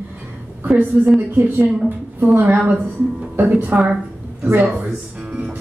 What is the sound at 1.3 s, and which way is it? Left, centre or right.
Speech, right.